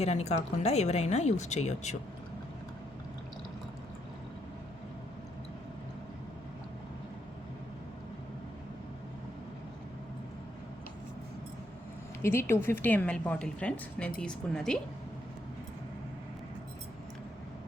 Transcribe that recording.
అని కాకుండా ఎవరైనా యూస్ చేయొచ్చు. ఇది 250 ml bottle friends నేను తీసుకున్నది.